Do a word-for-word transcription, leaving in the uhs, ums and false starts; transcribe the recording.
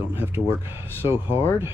Don't have to work so hard.